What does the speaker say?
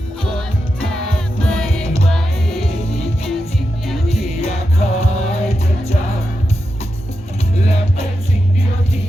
ทนแทบไม่ไหว มีเพียงสิ่งเดียวที่อยากคอยเธอจำและเป็นสิ่งเดียวที่